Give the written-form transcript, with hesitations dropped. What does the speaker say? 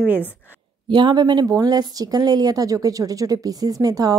यहाँ पे मैंने बोनलेस चिकन ले लिया था जो कि छोटे छोटे पीसेस में था।